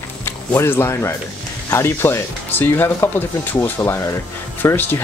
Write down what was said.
What is Linewriter? How do you play it? So you have a couple different tools for Linewriter. First, you